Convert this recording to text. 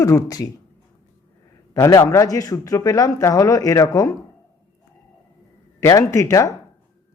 Root three. তাহলে আমরা যে সূত্র পেলাম তা হলো এরকম, ট্যান থিটা।